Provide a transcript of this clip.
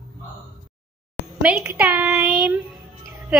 Milk time.